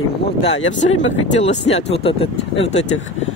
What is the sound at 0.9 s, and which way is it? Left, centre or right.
Speech, left.